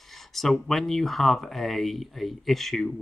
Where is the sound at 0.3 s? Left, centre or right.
Centre.